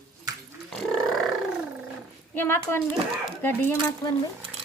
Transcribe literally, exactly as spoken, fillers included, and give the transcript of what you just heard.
એમ આંકવાનું ભાઈ ગાડી, એમ આંકવાનું ભાઈ.